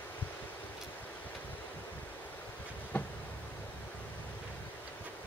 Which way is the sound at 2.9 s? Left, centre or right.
Left.